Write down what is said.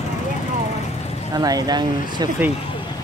Anh này đang selfie.